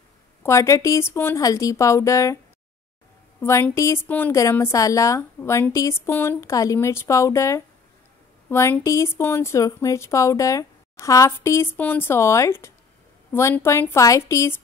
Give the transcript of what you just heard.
1/4 teaspoon हल्दी powder, 1 teaspoon गरम मसाला, 1 teaspoon काली मिर्च पाउडर, 1 टीस्पून सुर्ख मिर्च powder, half teaspoon salt, 1.5 teaspoon।